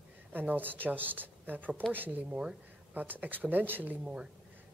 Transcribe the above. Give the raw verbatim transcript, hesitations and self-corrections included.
And not just uh, proportionally more, but exponentially more.